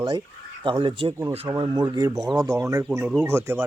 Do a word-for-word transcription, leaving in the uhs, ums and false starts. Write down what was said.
তাহলে যে কোনো সময় মুরগির বড় ধরনের কোনো রোগ হতে পারে।